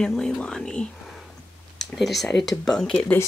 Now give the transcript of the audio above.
And Leilani. They decided to bunk it this